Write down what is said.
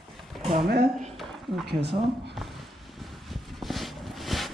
그 다음에 이렇게 해서.